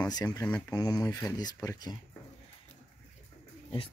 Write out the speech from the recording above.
Siempre me pongo muy feliz porque